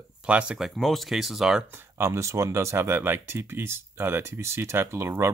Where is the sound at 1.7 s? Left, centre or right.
Right.